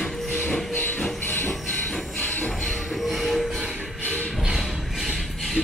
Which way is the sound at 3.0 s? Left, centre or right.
Centre.